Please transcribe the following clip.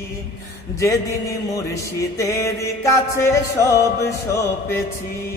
যেদিন মুর্শিদের কাছে সব সপেছি।